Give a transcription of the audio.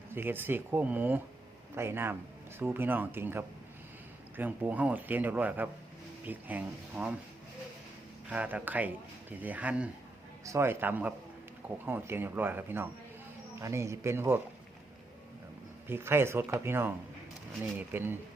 สิเฮ็ดซี่โครงหมูใต้น้ำสู่พี่น้องกินครับ เครื่องปรุงเฮาเตรียมเรียบร้อยครับพริกแห้งหอม ข่าตะไคร้ที่สิหั่น ซอยตำครับโคกเฮาเตรียมเรียบร้อยครับพี่น้อง อันนี้สิเป็นพวก พริกไทยสดครับพี่น้อง อันนี้เป็น